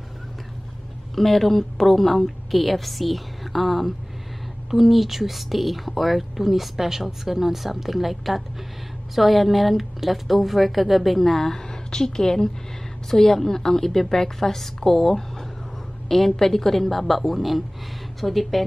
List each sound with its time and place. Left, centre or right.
1.1 s a woman's voice: centre